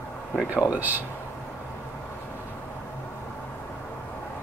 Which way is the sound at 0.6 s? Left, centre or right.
Right.